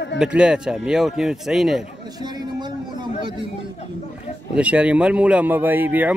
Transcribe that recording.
بثلاثة 192,000. هذا شاري مال مولا ما يبيعهم.